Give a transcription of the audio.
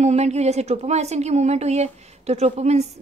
movement की वजह से ट्रोपोमायोसिन की मूवमेंट हुई है, तो